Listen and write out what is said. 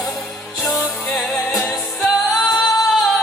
좋겠어.